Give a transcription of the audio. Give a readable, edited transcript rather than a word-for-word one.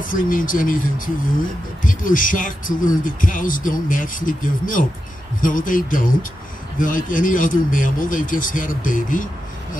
Suffering means anything to you. People are shocked to learn that cows don't naturally give milk. No, they don't. They're like any other mammal. They've just had a baby.